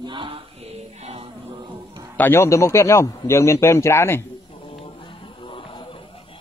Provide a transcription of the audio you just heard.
តើញោមទៅមុខទៀតញោមយើងមានពេលមិនច្រើនទេ។